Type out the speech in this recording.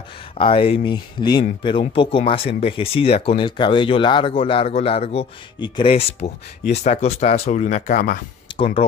a Amy Lynn, pero un poco más envejecida, con el cabello largo, largo, largo y crespo, y está acostada sobre una cama con ropa.